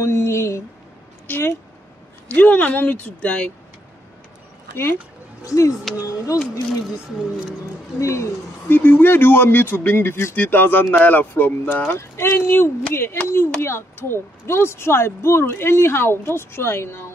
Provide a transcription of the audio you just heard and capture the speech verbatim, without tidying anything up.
Money. Eh? Do you want my mommy to die? Eh? Please now, just give me this money now, please. Baby, where do you want me to bring the fifty thousand naira from now? Anywhere, anywhere at all. Just try, borrow, anyhow. Just try now.